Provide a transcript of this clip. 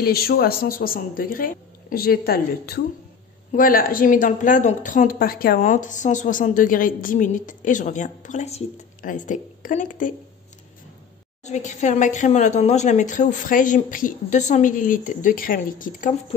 Il est chaud à 160 degrés. J'étale le tout. Voilà, j'ai mis dans le plat, donc 30 par 40, 160 degrés, 10 minutes et je reviens pour la suite. Restez connectés. Je vais faire ma crème en attendant, je la mettrai au frais. J'ai pris 200 ml de crème liquide comme vous pouvez.